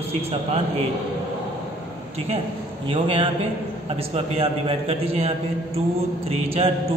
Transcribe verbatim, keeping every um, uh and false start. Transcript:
Six upon eight, ठीक है, ये हो गया यहाँ पे। अब इसको फिर आप डिवाइड कर दीजिए यहाँ पे टू थ्री जा टू।